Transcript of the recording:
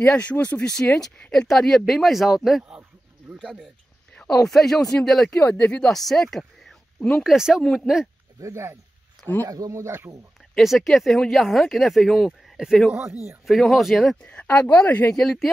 Tiver chuva suficiente, ele estaria bem mais alto, né? Ah, justamente. Ó, o feijãozinho dele aqui, ó, devido à seca, não cresceu muito, né? É verdade. Atrasou muito a chuva. Esse aqui é feijão de arranque, né? Feijão rosinha. Feijão rosinha, né? Agora, gente, ele tem